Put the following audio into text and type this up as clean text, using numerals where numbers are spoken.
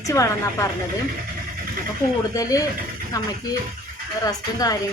വേണമെന്നാണ് പറഞ്ഞത്. അപ്പോൾ കൂടുതൽ അമ്മയ്ക്ക് റെസ്റ്റും കാര്യങ്ങളും.